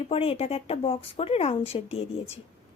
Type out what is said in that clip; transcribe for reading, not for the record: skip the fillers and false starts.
এরপরে এটাকে একটা বক্স করে রাউন্ড শেপ দিয়ে দিয়েছি।